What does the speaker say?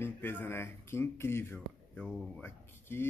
Limpeza, né? Que incrível. Eu aqui.